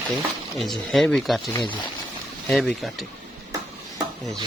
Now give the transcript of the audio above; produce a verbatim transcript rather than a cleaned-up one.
এই যে heavy cutting, এই যে হেভি কাটিং, এই যে।